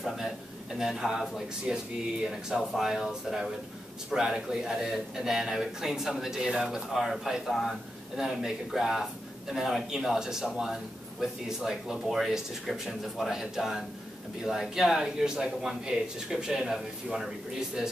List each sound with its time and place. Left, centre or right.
0.7 s a man's voice: centre